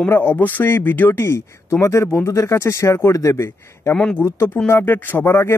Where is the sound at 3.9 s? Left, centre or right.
Centre.